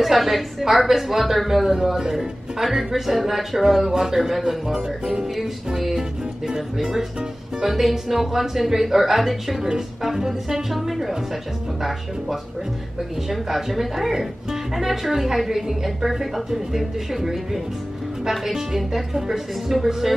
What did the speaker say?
Sabi, Harvest Watermelon Water. 100% natural watermelon water. Infused with different flavors. Contains no concentrate or added sugars. Packed with essential minerals such as potassium, phosphorus, magnesium, calcium, and iron. A naturally hydrating and perfect alternative to sugary drinks. Packaged in Tetra Percent Super.